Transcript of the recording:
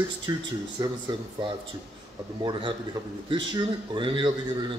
622-7752. I'd be more than happy to help you with this unit or any other unit in